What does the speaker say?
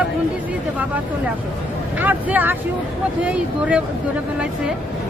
Phone দিয়েছি যে বাবা চলে আসো, আর যে আসি ও পথেই ধরে ধরে ফেলাইছে।